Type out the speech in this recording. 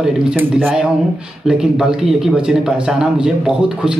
Admission दिलाया हूँ, लेकिन बल्कि एक ही बच्चे ने पहचाना, मुझे बहुत खुश।